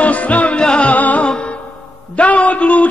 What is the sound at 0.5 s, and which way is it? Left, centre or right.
Music, left.